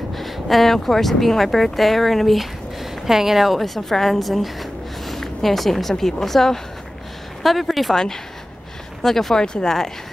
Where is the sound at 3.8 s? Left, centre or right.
Centre.